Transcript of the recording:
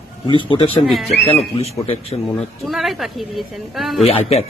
Police protection দিচ্ছে কেন? Police protection মনে হচ্ছে ওনারাই পাঠিয়ে দিয়েছেন, কারণ ওই আইপ্যাক।